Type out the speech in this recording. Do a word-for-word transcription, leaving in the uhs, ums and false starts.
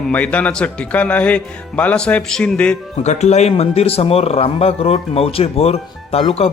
मैदानाचं ठिकाण आहे बालासाहेब शिंदे गटलाई मंदिर समोर, रामबाग रोड, मौजे भोर, तालुका.